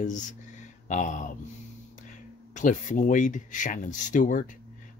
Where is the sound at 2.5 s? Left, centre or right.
Left.